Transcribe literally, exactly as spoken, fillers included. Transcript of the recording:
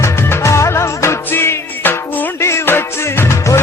ஆலங்குச்சி ஊண்டி வச்சு.